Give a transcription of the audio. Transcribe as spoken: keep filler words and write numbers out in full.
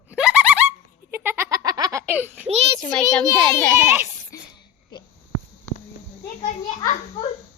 Nic Trzymaj mi nie kamerę. jest! Tylko nie otwórz.